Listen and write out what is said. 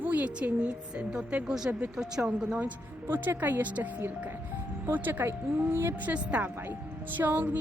Cię nic do tego, żeby to ciągnąć. Poczekaj jeszcze chwilkę. Poczekaj, nie przestawaj. Ciągnij.